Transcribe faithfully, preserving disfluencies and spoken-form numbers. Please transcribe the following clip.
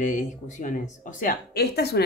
Discusiones. O sea, esta es una